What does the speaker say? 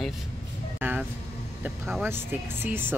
Have the Powerstick sea salt.